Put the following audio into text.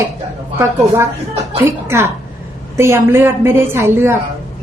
ปรากฏว่าพลิกค่ะ เตรียมเลือดไม่ได้ใช้เลือด